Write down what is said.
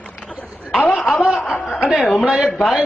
આવા આવા. અને હમણાં એક ભાઈ.